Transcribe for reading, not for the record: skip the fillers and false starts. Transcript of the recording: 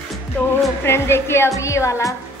तो फ्रेंड देखिए अब ये वाला।